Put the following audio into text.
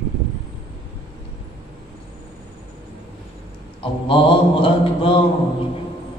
الله أكبر.